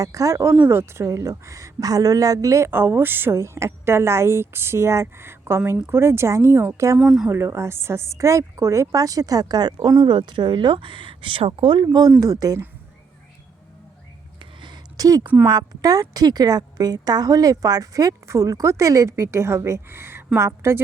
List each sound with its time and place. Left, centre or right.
0.0 s a woman's voice: right
2.6 s a woman's voice: right
7.0 s speech: centre
7.3 s a woman's voice: right
14.9 s a woman's voice: right